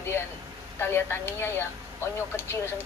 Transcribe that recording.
Kemudian Thalia Tania ya, Onyo kecil.